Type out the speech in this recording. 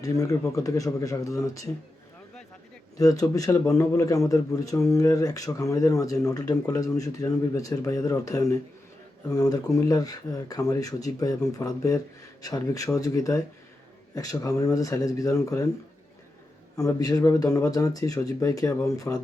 Dream এগ্রোর পক্ষ থেকে সবাইকে স্বাগত জানাচ্ছি। 2024 সালে বন্যা উপলক্ষে আমাদের বুড়িচংয়ের 100 খামারিদের মাঝে Notre Dame college 1993 ব্যাচের ভাইয়াদের অর্থায়নে এবং আমাদের কুমিল্লার খামারি সজীব ভাই এবং ফরহাদ ভাইয়ের সার্বিক সহযোগিতায় 100 খামারির মাঝে সাইলেজ বিতরণ করেন। আমরা বিশেষভাবে ধন্যবাদ জানাচ্ছি সজীব ভাইকে এবং ফরহাদ।